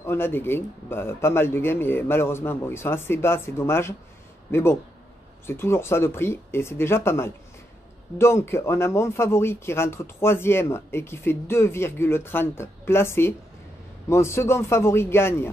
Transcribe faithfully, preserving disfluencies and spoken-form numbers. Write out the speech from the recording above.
On a des gains, bah, pas mal de gains, mais malheureusement, bon, ils sont assez bas, c'est dommage. Mais bon, c'est toujours ça de pris et c'est déjà pas mal. Donc, on a mon favori qui rentre troisième et qui fait deux virgule trente placé. Mon second favori gagne.